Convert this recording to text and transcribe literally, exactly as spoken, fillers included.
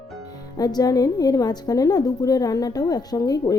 আর জানেন, এর মাঝখানে না দুপুরের রান্নাটাও একসঙ্গেই করে।